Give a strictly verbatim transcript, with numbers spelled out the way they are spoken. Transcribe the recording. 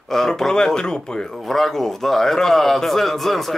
Пропливать трупы. Врагов, да. Это Врагов, да, да, дзенская.